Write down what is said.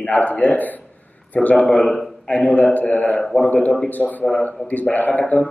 RDF. For example, I know that one of the topics of this biohackathon